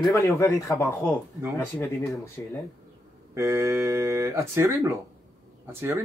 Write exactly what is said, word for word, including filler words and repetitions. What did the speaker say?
אם אני עובר איתך ברחוב, אנשים יודעים מי זה משה הלל? הצעירים לא. הצעירים.